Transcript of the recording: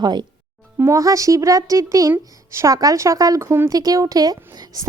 হয়। মহাশিবরাত্রির দিন সকাল সকাল ঘুম থেকে উঠে।